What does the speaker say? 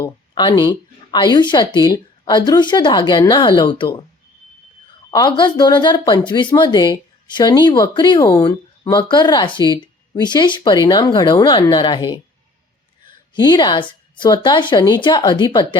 आणि आयुष्यातील अदृश्य धाग्यांना हलवतो. ऑगस्ट 2025मध्ये शनी वक्री होऊन मकर राशीत विशेष परिणाम घडवून आणणार आहे. ही रास स्वतः शनीच्या अधिपत्यात.